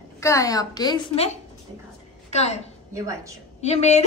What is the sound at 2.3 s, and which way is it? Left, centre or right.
Speech, centre.